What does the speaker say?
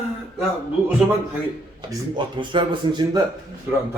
Ya bu o zaman hani bizim atmosfer basıncında duran.